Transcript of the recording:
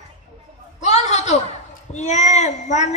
कौन हो तुम? ये।